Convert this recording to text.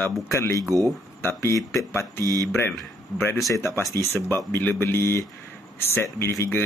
Bukan Lego, tapi third party brand. Brand tu saya tak pasti sebab bila beli set minifigure.